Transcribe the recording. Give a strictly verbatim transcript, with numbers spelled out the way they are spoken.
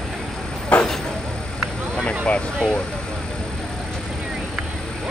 I'm in class four.